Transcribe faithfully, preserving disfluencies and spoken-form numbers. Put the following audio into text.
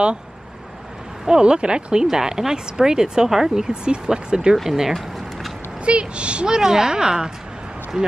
Oh, look, and I cleaned that and I sprayed it so hard and you can see flecks of dirt in there. See, little. Yeah.